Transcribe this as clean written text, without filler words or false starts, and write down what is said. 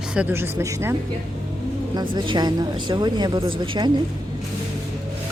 Все дуже смачне, надзвичайно. А сьогодні я беру звичайний.